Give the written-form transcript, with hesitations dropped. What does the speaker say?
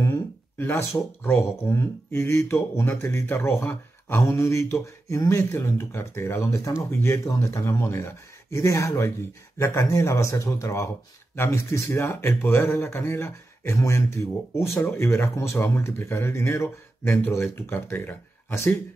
Un lazo rojo, con un hilito, una telita roja, haz un nudito y mételo en tu cartera, donde están los billetes, donde están las monedas, y déjalo allí. La canela va a hacer su trabajo. La misticidad, el poder de la canela es muy antiguo. Úsalo y verás cómo se va a multiplicar el dinero dentro de tu cartera. Así.